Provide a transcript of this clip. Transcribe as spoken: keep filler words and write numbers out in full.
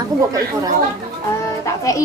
Aku mbok kei ora? Eh, tak kei.